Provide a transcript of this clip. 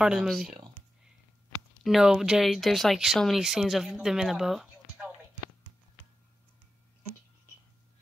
Part of the movie. Still. No, Jerry, there's like so many scenes of them in the boat.